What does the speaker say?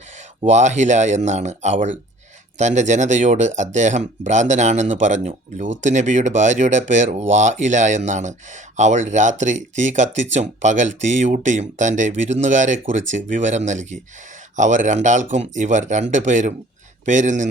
വാഹില എന്നാണ്. അവൾ തന്റെ ജനതയോട് അദ്ദേഹം ഭ്രാന്തനാണെന്ന് പറഞ്ഞു. ലൂത്ത് നബിയുടെ ഭാര്യയുടെ പേർ വാഇല എന്നാണ്. അവൾ രാത്രി തീ കത്തിച്ചും പകൽ തീയൂട്ടിയും തന്റെ വിരുന്നുകാരെക്കുറിച്ച് വിവരം നൽകി. അവർ രണ്ടാൾക്കും ഇവർ രണ്ടു പേരിൽ.